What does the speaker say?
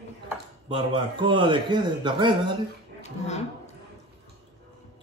Barbacoa de qué? De res, ¿verdad? Ajá.